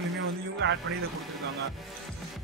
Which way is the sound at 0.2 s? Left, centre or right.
Right.